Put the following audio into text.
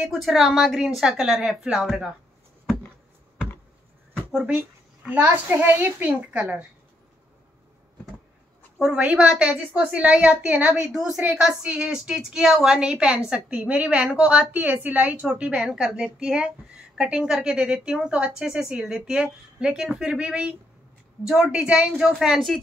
ये कुछ रामा ग्रीन सा कलर है फ्लावर का। और भी लास्ट है ये पिंक कलर। और वही बात है, जिसको सिलाई आती है ना भाई, दूसरे का स्टिच किया हुआ नहीं पहन सकती। मेरी बहन को आती है सिलाई, छोटी बहन कर लेती है, कटिंग करके दे देती हूँ तो अच्छे से सील देती है। लेकिन फिर भी भाई जो डिजाइन, जो फैंसी।